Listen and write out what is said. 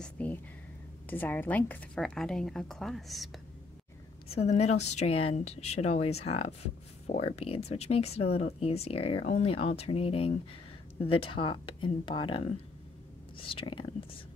The desired length for adding a clasp. So the middle strand should always have 4 beads, which makes it a little easier. You're only alternating the top and bottom strands.